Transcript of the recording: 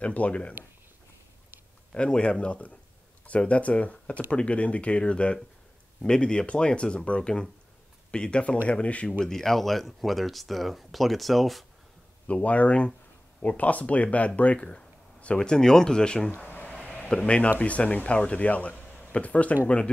And plug it in. And we have nothing. So that's a pretty good indicator that maybe the appliance isn't broken, but you definitely have an issue with the outlet, whether it's the plug itself, the wiring, or possibly a bad breaker. So it's in the on position, but it may not be sending power to the outlet. But the first thing we're going to